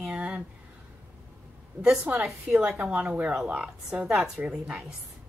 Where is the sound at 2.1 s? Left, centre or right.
Right.